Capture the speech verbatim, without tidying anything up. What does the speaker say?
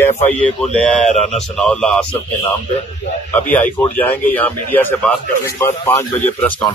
F I A को ले आया राना सनाउल्लाह आसिफ के नाम पे। अभी हाई कोर्ट जाएंगे, यहाँ मीडिया से बात करने के बाद पांच बजे प्रेस कॉन्फ्रेंस।